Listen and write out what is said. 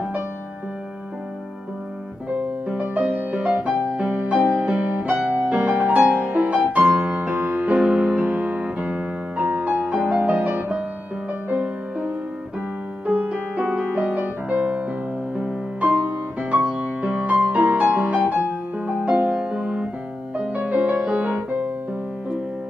(no speech)